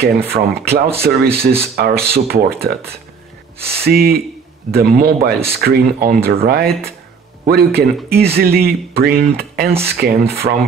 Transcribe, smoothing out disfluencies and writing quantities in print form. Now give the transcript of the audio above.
Scan from cloud services are supported. See the mobile screen on the right, where you can easily print and scan from